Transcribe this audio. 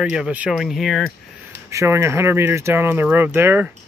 You have a showing here, showing 100 meters down on the road there.